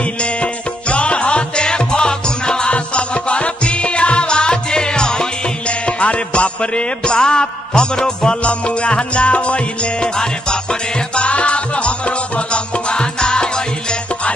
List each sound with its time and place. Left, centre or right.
0.2 s music: left
2.7 s music: left
5.7 s music: left
8.4 s music: left
10.0 s music: left
11.1 s music: left